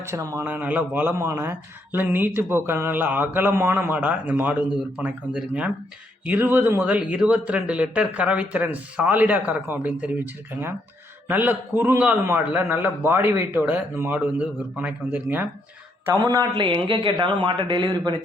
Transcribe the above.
லட்சணமான, நல்ல வளமான, நல்ல நீட்டு போக்கான, நல்ல அகலமான மாடாக இந்த மாடு வந்து விற்பனைக்கு வந்துருங்க. 20 முதல் 22 லிட்டர் கறவைத்திறன் சாலிடாக கறக்கும் அப்படின்னு தெரிவிச்சிருக்காங்க. நல்ல குறுங்கால் மாடில் நல்ல பாடி வெயிட்டோட இந்த மாடு வந்து விற்பனைக்கு வந்துருங்க. தமிழ்நாட்டில் எங்கே கேட்டாலும் மாட்டை டெலிவரி பண்ணி.